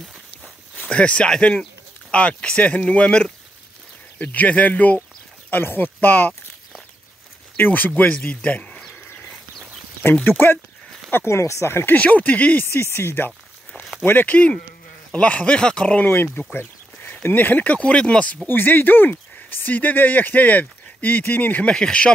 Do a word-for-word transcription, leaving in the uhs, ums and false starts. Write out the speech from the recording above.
ساعة اكساه النوامر جاثالو الخطة إيوسكواز ديدان. الدكان أكون وصاخن كن شاو تيجي السي السيدة، ولكن لاحظي قرون وين الدكان اني خنك كوريد نصب وزيدون السيدة ذا يكتاياد ايتيني نخمخي خشا.